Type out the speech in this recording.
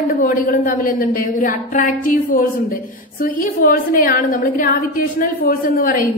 രണ്ട് ബോഡികളും തമ്മിൽ എന്തുണ്ട്? ഒരു അട്രാക്റ്റീവ് ഫോഴ്സ് ഉണ്ട്. സോ ഈ ഫോഴ്സിനെയാണ് നമ്മൾ ഗ്രാവിറ്റേഷണൽ ഫോഴ്സ് എന്ന് പറയുന്നത്.